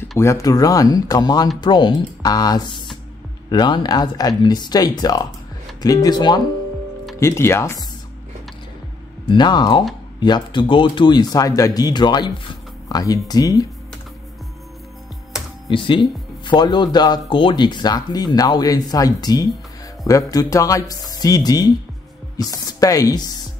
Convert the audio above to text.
We have to run command prompt as run as administrator. Click this one, hit yes. Now you have to go to inside the D drive. I hit D. You see, follow the code exactly. Now we're inside D. We have to type cd space.